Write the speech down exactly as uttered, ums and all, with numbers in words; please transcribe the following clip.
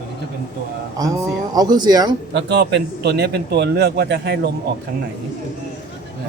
ตัวนี้จะเป็นตัว อ๋อ เครื่องเสียง เอาเครื่องเสียง แล้วก็เป็นตัวนี้เป็นตัวเลือกว่าจะให้ลมออกทางไหน